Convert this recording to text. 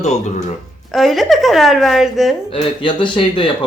Doldururum. Öyle mi karar verdin? Evet, ya da şey de yapabilirim.